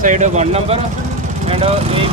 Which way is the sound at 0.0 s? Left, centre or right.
Right.